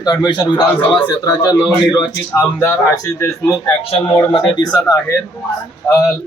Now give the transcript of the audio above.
कळमेश्वर विधानसभा क्षेत्राचे नवनिर्वाचित आमदार आशिष देशमुख ॲक्शन मोडमध्ये दिसत आहेत.